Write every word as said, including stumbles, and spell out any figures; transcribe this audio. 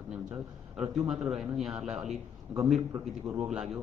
सक्ने हुन्छ। र त्यो मात्र रहेन, यहाँहरूलाई अलि गम्भीर प्रकृतिको रोग लाग्यो।